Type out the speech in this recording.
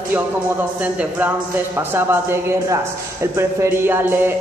Como docente francés, pasaba de guerras, él prefería leer.